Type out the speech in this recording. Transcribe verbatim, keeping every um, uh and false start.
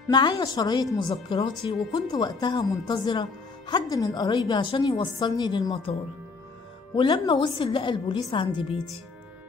معايا شرايط مذكراتي، وكنت وقتها منتظرة حد من قرايبي عشان يوصلني للمطار، ولما وصل لقى البوليس عند بيتي.